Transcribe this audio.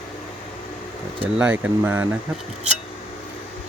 ก็จะไล่กันมานะครับ